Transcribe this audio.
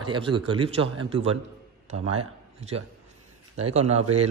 Thì em sẽ gửi clip cho em tư vấn thoải mái ạ, được chưa? Đấy, còn về.